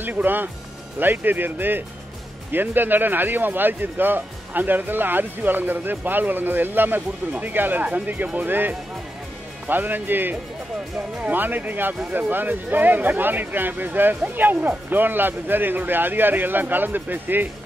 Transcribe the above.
பள்ளிக்கூடம் லைட் எரியறது, எந்தெந்த இடம் அதிகமாக பாதிச்சிருக்கோ அந்த இடத்துல அரிசி வழங்குறது, பால் வழங்குறது எல்லாமே கொடுத்துருக்கோம். பத்திரிகையாளர் சந்திக்கும் போது 15 monitoring officer, 15 zonal monitoring officer, zonal officer, எங்களுடைய அதிகாரிகள் எல்லாம் கலந்து பேசி.